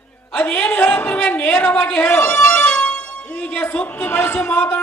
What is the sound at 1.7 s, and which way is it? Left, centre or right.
Speech, centre.